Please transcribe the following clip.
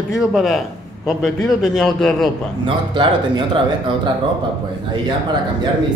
Vestido para competir o tenías otra ropa? No, claro, tenía otra ropa, pues. Ahí ya para cambiar mi